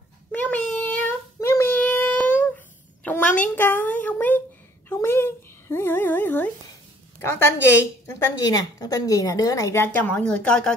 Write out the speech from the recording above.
Mèo mèo mèo mèo. Không má miếng coi, không biết, không biết. Hỡi hỡi hỡi hỡi. Con tên gì? Con tên gì nè? Con tên gì nè? Đưa cái này ra cho mọi người coi coi.